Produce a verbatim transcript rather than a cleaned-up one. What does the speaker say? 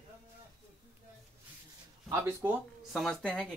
अब इसको समझते हैं कि।